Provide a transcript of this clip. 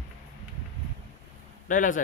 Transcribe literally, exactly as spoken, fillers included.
Đây là giải.